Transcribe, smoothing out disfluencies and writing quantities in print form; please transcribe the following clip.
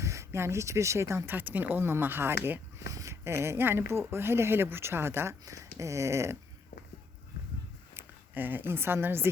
Yani hiçbir şeyden tatmin olmama hali. Yani bu hele hele bu çağda insanların